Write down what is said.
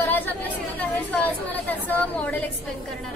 स्वराज आपल्यासोबत आहे. स्वराज मला त्याचं मॉडेल एक्सप्लेन करणार.